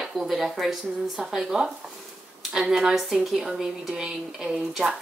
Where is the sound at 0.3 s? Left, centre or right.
Centre.